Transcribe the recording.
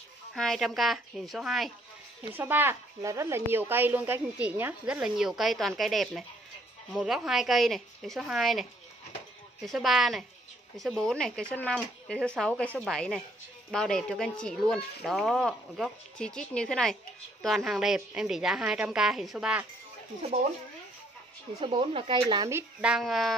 200k hình số 2. Hình số 3 là rất là nhiều cây luôn các anh chị nhá, rất là nhiều cây, toàn cây đẹp này. Một góc hai cây này, cây số 2 này, cây số 3 này, cây số 4 này, cây số 5, cây số 6, cây số 7 này. Bao đẹp cho các anh chị luôn. Đó, góc chi chít như thế này, toàn hàng đẹp, em để giá 200k hình số 3. Hình số 4. Hình số 4 là cây lá mít đang.